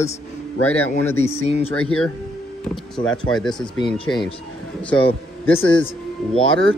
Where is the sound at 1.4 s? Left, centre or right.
Left.